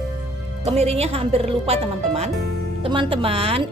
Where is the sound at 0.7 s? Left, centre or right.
Centre.